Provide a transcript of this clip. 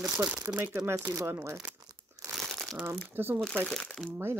To make a messy bun with. Doesn't look like it might.